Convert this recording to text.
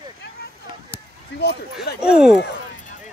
See Walter. Ooh.